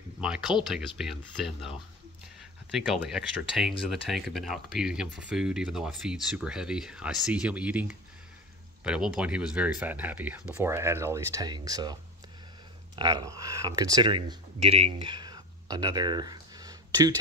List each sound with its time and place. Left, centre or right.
0.7 s speech: centre